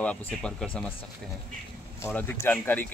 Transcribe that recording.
आप उसे पढ़कर समझ सकते हैं। और अधिक जानकारी के।